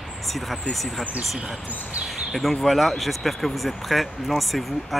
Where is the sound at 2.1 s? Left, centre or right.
Centre.